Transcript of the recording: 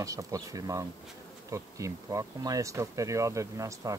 O să pot filma tot timpul. Acum este o perioadă din asta.